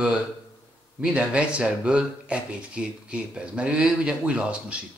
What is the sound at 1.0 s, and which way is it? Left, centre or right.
A man's voice, centre.